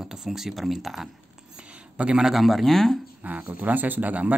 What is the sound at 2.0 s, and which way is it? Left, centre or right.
Speech, right.